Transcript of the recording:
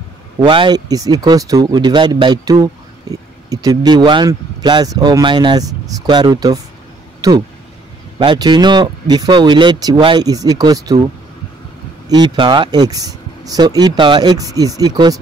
Y is equals to, we divide by 2, it will be 1 plus or minus square root of 2. But we know before we let y is equals to e power x. So e power x is equals